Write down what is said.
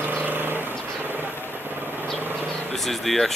This is the